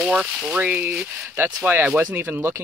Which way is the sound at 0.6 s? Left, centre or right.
Right.